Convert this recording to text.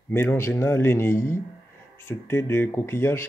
Melongena lenei, c'était des coquillages